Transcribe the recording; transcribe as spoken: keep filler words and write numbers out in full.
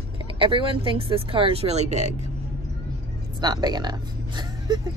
Okay, everyone thinks this car is really big. It's not big enough.